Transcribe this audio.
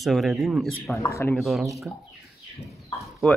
مستوردين من اسبانيا. خليهم يدوروا هكا.